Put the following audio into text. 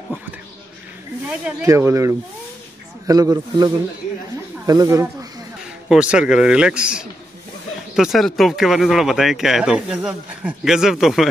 क्या बोले madam? Hello करो, हेलो करो, हेलो करो। और सर करो रिलैक्स। तो सर तोप के बारे में थोड़ा बताएं, क्या है तोप? गजब, गजब तोप है।